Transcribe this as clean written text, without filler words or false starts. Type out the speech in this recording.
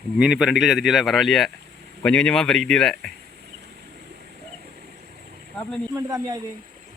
மீன் இப்போ 2 கிலோ சேர்த்துட்டீல, பரவாயில்லையே. கொஞ்சம் கொஞ்சமாக பெருக்கிட்டீல. மாப்பிள்ள, நீ மட்டும் தாமியா இது.